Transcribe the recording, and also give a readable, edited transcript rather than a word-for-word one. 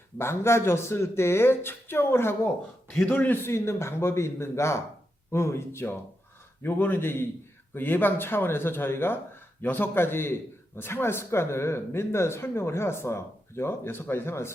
망가졌을 때에 측정을 하고 되돌릴 수 있는 방법이 있는가? 있죠. 요거는 이제 예방 차원에서 저희가 6가지 생활 습관을 맨날 설명을 해왔어요. 그죠? 6가지 생활.